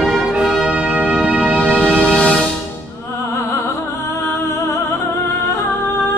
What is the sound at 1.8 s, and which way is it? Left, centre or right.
Music, centre.